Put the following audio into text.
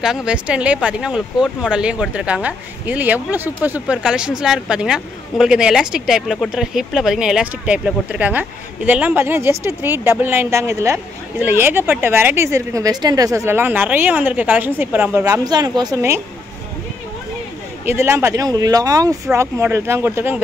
வெஸ்டர்ன்லேயே பார்த்தீங்கன்னா உங்களுக்கு கோட் மாடல்லையும் கொடுத்துருக்காங்க. இதில் எவ்வளோ சூப்பர் சூப்பர் கலெக்ஷன்ஸ்லாம் இருக்குது பார்த்தீங்கன்னா உங்களுக்கு இந்த எலாஸ்டிக் டைப்பில் கொடுத்துருக்க, ஹிப்பில் பார்த்தீங்கன்னா எலாஸ்டிக் டைப்பில் கொடுத்துருக்காங்க. இதெல்லாம் பார்த்தீங்கன்னா ஜஸ்ட் 399 தாங்க. இதில் ஏகப்பட்ட வெரைட்டிஸ் இருக்குங்க. வெஸ்டர்ன் ட்ரெஸ்ஸஸ்லாம் நிறைய வந்திருக்கு கலெக்ஷன்ஸ். இப்போ நம்ம ரம்ஜானுக்கோசமே இதெல்லாம் பார்த்தீங்கன்னா உங்களுக்கு long frock model தான் கொடுத்துருக்காங்க.